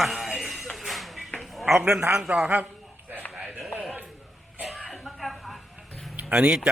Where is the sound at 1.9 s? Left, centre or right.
Right.